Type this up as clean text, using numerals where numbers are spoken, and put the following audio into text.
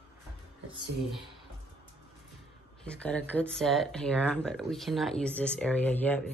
Let's see. He's got a good set here, but we cannot use this area yet.